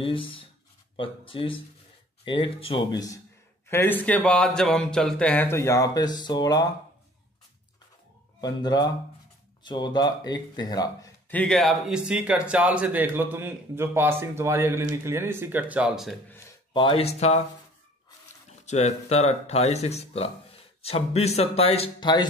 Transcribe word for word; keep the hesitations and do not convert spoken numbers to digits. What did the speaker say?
बीस, पच्चीस, एक, चौबीस। फिर इसके बाद जब हम चलते हैं तो यहाँ पे सोलह, पंद्रह, चौदह, एक, तेरह, ठीक है। अब इसी कटचाल से देख लो तुम, जो पासिंग तुम्हारी अगली निकली है ना, इसी कटचाल से बाईस था, चौहत्तर, अट्ठाईस, एक, सत्रह, छब्बीस, सत्ताईस, अट्ठाईस।